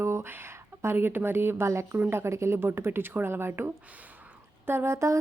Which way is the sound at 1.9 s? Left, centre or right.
Right.